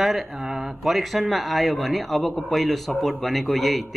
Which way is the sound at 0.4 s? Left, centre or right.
Centre.